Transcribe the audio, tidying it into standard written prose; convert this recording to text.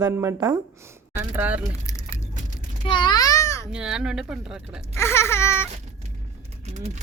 అనమాట. రారులే, నేను ఉండే పంటరు అక్కడ.